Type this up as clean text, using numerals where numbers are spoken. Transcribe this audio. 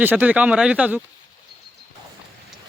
शेताचे कामं राहिलीत अजून.